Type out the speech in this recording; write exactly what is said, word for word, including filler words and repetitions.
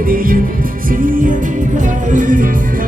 ได้ยินเสียงใคร